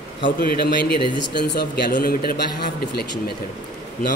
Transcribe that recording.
How to determine the resistance of galvanometer by half deflection method. Now